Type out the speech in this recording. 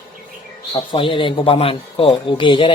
ปรับไฟให้แรงพอประมาณก็โอเคใช้ได้